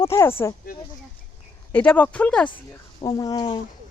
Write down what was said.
কোথায় আছে? এটা বকফুল গাছ? ও মা।